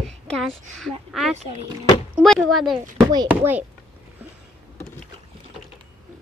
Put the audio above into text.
Guys, wait, wait, wait.